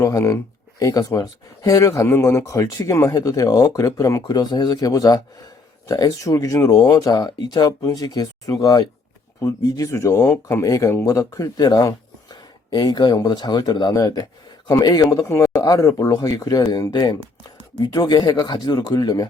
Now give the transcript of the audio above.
하는 A가 수고했어. 해를 갖는 거는 걸치기만 해도 돼요. 그래프를 한번 그려서 해석해보자. 자, X축을 기준으로, 자, 2차 분식 계수가 미지수죠. 그럼 A가 0보다 클 때랑 A가 0보다 작을 때로 나눠야 돼. 그럼 A가 0보다 큰 건 아래로 볼록하게 그려야 되는데, 위쪽에 해가 가지도록 그리려면